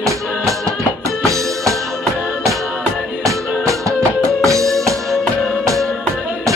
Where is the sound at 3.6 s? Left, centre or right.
Right.